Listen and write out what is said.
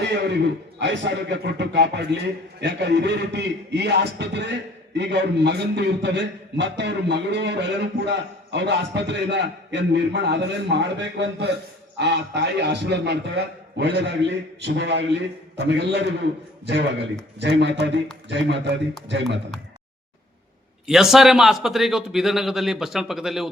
ಅವರಿಗೂ ಆಯುಷ್ ಆರೋಗ್ಯ ಕೊಟ್ಟು ಕಾಪಾಡ್ಲಿ. ಯಾಕಂದ್ರೆ ಇದೇ ರೀತಿ ಈ ಆಸ್ಪತ್ರೆ ಈಗ ಅವ್ರ ಮಗಂದು ಇರ್ತದೆ, ಮತ್ತ ಅವ್ರ ಮಗಳು ಅವ್ರ ಅಳೆನೂ ಕೂಡ ಅವ್ರ ಆಸ್ಪತ್ರೆಯನ್ನ ಏನ್ ನಿರ್ಮಾಣ ಅದನ್ನೇನ್ ಮಾಡ್ಬೇಕು ಅಂತ ಆ ತಾಯಿ ಆಶೀರ್ವಾದ ಮಾಡ್ತಾಳ. ಒಳ್ಳೇದಾಗ್ಲಿ, ಶುಭವಾಗ್ಲಿ, ತಮಗೆಲ್ಲರಿಗೂ ಜಯವಾಗಲಿ. ಜೈ ಮಾತಾದಿ, ಜೈ ಮಾತಾದಿ, ಜೈ ಮಾತಾದಿ. ಎಸ್ಆರ್ಎಂ ಆಸ್ಪತ್ರೆಗೆ ಇವತ್ತು ಬೀದರ್ ನಗರದಲ್ಲಿ ಬಸ್ ಸ್ಟ್ಯಾಂಡ್ ಪಕ್ಕದಲ್ಲಿ.